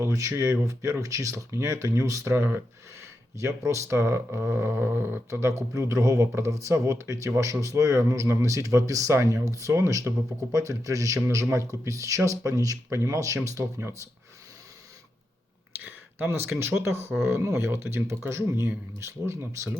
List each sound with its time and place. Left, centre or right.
0.0 s speech: right
5.3 s speech: right
15.9 s speech: right